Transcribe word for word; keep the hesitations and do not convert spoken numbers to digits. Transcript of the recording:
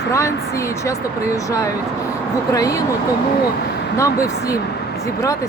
Франції, часто приїжджають в Україну, тому нам би всім зібратися.